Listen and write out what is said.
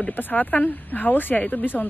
Di pesawat kan haus ya, itu bisa untuk